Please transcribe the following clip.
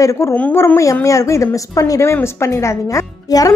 இருக்கும். ரொம்ப ரொம்ப எம்மையாக இருக்கும். இதை மிஸ் பண்ணிடவே மிஸ் பண்ணிடாதீங்க.